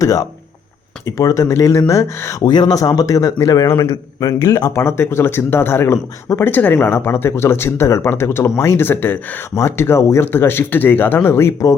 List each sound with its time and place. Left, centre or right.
0.0 s speech: left
2.4 s a man's voice: left
4.4 s a man's voice: left
4.7 s speech: left